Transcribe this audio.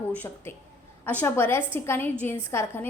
होऊ शकते. अशा बऱ्याच ठिकाणी जीन्स कारखाने.